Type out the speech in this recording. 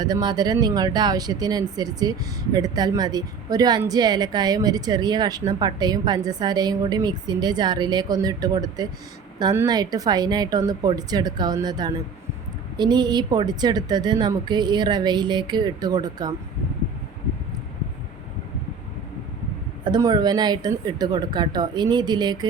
മധുരം നിങ്ങളുടെ ആവശ്യത്തിനനുസരിച്ച് എടുത്താൽ മതി. ഒരു 5 ഏലക്കായും ഒരു ചെറിയ കഷ്ണം പട്ടയും പഞ്ചസാരയും കൂടി മിക്സിന്റെ ജാറിലേക്കൊന്ന് ഇട്ട് കൊടുത്ത് നന്നായിട്ട് ഫൈനായിട്ടൊന്ന് പൊടിച്ചെടുക്കാവുന്നതാണ്. ഇനി ഈ പൊടിച്ചെടുത്തത് നമുക്ക് ഈ റവയിലേക്ക് ഇട്ട് കൊടുക്കാം. അത് മുഴുവനായിട്ടും ഇട്ട് കൊടുക്കാം കേട്ടോ. ഇനി ഇതിലേക്ക്